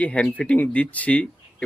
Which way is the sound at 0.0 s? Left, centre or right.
Centre.